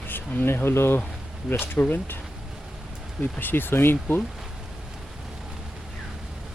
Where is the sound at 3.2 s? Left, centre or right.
Left.